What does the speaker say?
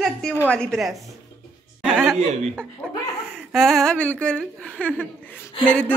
लगती है वो वाली प्रेस। अभी। हाँ, बिल्कुल। मेरी।